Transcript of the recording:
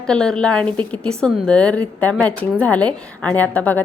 कलरला आणि ते किती सुंदररित्या मॅचिंग झाले. आणि आता बघा.